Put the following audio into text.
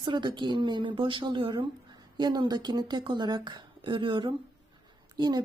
Sıradaki ilmeğimi boşalıyorum. Yanındakini tek olarak örüyorum. Yine.